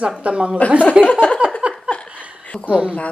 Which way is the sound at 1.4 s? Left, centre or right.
Right.